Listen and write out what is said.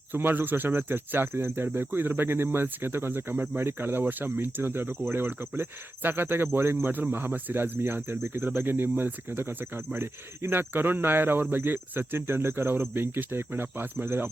ಸುಮಾರು social media ಚರ್ಚೆ ಆಗ್ತಿದೆ ಅಂತ ಹೇಳಬೇಕು. ಇದ್ರ ಬಗ್ಗೆ ನಿಮ್ಮ ಅನಿಸಿಕೆ ಅಂತ ಕೊಂಚ ಕಮೆಂಟ್ ಮಾಡಿ. ಕಳೆದ ವರ್ಷ ಮಿಂಚಿನ ಅಂತ ಹೇಳ್ಬೇಕು. ಒಡೆ ವರ್ಲ್ಡ್ ಕಪ್ಪಲ್ಲಿ ಸಖತ್ತಾಗಿ ಬೌಲಿಂಗ್ ಮಾಡಿದ್ರು ಮಹಮ್ಮದ್ ಸಿರಾಜ್ ಮಿಯಾ ಅಂತ ಹೇಳ್ಬೇಕು. ಇದ್ರ ಬಗ್ಗೆ ನಿಮ್ಮ ಅನಿಸಿಕೆ ಅಂತ ಕೊಂಚ ಕಮೆಂಟ್ ಮಾಡಿ. ಇನ್ನು ಕರುಣ್ ನಾಯರ್ ಅವ್ರ ಬಗ್ಗೆ ಸಚಿನ್ ತೆಂಡೂಲ್ಕರ್ ಅವರು ಬೆಂಕಿ ಸ್ಟೇಟ್ಮೆಂಟ್ ಪಾಸ್ ಮಾಡಿದ್ದಾರೆ.